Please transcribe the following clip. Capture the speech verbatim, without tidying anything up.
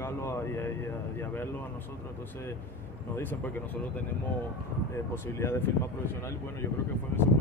Y a, y a, y a verlo a nosotros. Entonces nos dicen pues que nosotros tenemos eh, posibilidad de firmar profesional. Bueno, yo creo que fue en ese momento.